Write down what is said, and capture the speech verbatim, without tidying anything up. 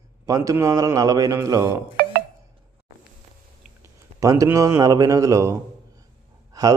పంతొమ్మిది వందల నలభై ఎనిమిదిలో పంతొమ్మిది వందల నలభై ఎనిమిదిలో. హల్.